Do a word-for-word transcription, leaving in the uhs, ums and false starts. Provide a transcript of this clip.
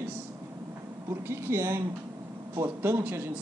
Por que que é importante a gente